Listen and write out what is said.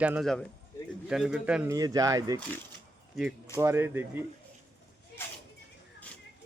রিটার্নও যাবে, রিটার্ন নিয়ে যায়, দেখি কি করে দেখি।